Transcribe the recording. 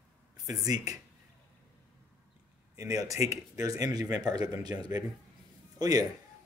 physique. And they'll take it. There's energy vampires at them gyms, baby. Oh, yeah.